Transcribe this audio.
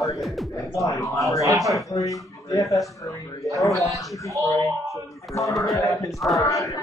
Free, DFS free, Pro 1 should be free. I can't remember.